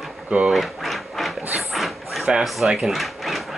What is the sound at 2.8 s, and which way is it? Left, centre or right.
Drawer open or close, centre.